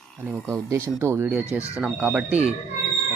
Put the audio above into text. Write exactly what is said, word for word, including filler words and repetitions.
అని ఒక ఉద్దేశంతో వీడియో చేస్తున్నాం కాబట్టి.